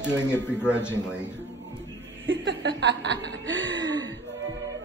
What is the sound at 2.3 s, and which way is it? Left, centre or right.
Chuckle, right.